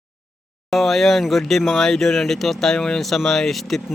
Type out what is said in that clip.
So ayun, good day mga idol. Nandito tayo ngayon sa may step.